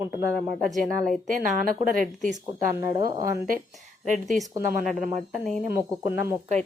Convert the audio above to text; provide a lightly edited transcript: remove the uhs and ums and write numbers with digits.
అనమాట జనాలు అయితే. నాన్న కూడా రెడ్ తీసుకుంటా అన్నాడు, అంటే రెడ్ తీసుకుందాం అన్నాడు అనమాట. నేనే మొక్కుకున్న మొక్క.